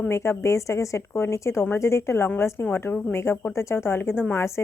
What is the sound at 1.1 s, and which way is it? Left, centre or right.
Speech, left.